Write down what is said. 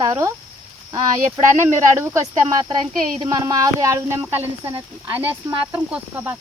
ఎప్పుడైనా మీరు అడవికి వస్తే మాత్రంకి ఇది మన మామూలు అడవి నిమ్మకాయలు అనేసి మాత్రం కోసుకోబాకండి.